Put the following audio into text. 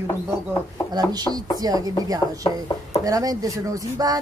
Un poco all'amicizia che mi piace, veramente sono simpatici.